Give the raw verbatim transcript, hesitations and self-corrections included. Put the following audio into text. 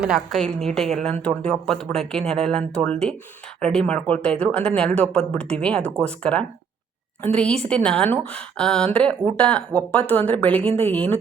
ಆಮೇಲೆ ಅಕ್ಕ ಇಲ್ಲಿ ನೀಟಾಗಿ ಎಲ್ಲನೂ ತೊಳೆದು ಒಪ್ಪತ್ತು ಬಿಡೋಕ್ಕೆ ನೆಲ ಎಲ್ಲ ತೊಳೆದು ರೆಡಿ ಮಾಡ್ಕೊಳ್ತಾಯಿದ್ರು. ಅಂದರೆ ನೆಲದ ಒಪ್ಪತ್ತು ಬಿಡ್ತೀವಿ, ಅದಕ್ಕೋಸ್ಕರ. ಅಂದರೆ ಈ ಸತಿ ನಾನು ಅಂದರೆ ಊಟ ಒಪ್ಪತ್ತು ಅಂದರೆ ಬೆಳಗಿಂದ ಏನು.